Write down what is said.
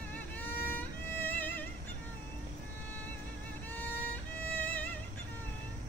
(no speech)